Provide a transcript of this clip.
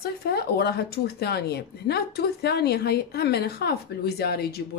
صفة وراها to ثانية. هنا to الثانية هاي هم نخاف بالوزارة يجيبون.